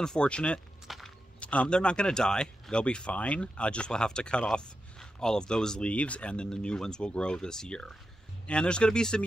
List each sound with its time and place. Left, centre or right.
0.0 s speech: centre